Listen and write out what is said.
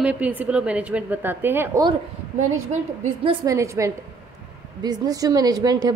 हमें principle of management बताते हैं। और management, business management, business जो मैनेजमेंट है।